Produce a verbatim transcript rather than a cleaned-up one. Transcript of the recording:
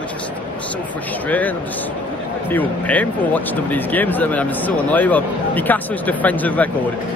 Just so frustrated. I'm just feel painful watching some of these games. I mean, I'm just so annoyed about Newcastle's defensive record.